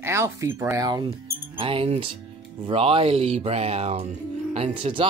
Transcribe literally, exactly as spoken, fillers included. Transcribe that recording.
Alfie Brown and Riley Brown. And today